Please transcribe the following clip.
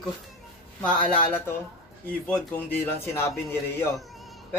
Ko maalala to ibon kung di lang sinabi ni Rio.